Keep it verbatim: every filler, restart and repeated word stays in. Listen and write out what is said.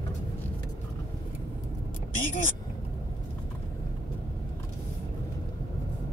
Biegen.